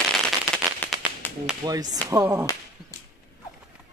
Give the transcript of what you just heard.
ओ भाई साहब।